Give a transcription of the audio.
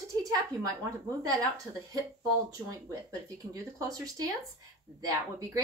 To T-tap, you might want to move that out to the hip ball joint width, but if you can do the closer stance, that would be great.